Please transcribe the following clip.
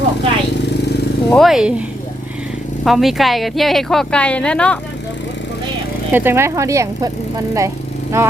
ข้อไก่ โอ้ย พอมีไก่ก็เที่ยวเฮ็ดข้อไก่นะเนาะ เฮ็ดจังได๋เฮาเลี้ยงเพิ่นมันได้เนาะ